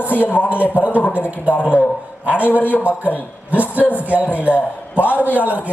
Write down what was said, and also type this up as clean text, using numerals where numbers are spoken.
அரசியல் வானிலை பறந்து கொண்டிருக்கின்றார்களோ அனைவரையும் மக்கள் விசிட்டர்ஸ் கேலரியில பார்வையாளர்.